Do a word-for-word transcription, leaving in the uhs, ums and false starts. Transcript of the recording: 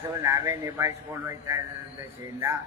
ನಾವೇ ನಿಭಾಯಿಸ್ಕೊಂಡು ಹೋಗ್ತಾ ಇರೋ ದಶೆಯಿಂದ.